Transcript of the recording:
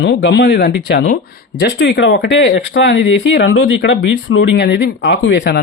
Gum అనేది అంటించాను. Just ఇక్కడ ఒకటే ఎక్స్ట్రా అనేది వేసి రెండోది ఇక్కడ బీడ్స్ లోడింగ్ అనేది ఆకు వేసాను.